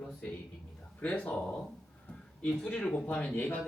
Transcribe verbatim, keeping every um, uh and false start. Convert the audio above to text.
플러스 에이비입니다. 그래서 이 둘이를 곱하면 얘가.